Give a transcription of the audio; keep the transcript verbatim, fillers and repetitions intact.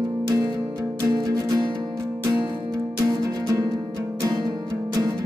(no speech)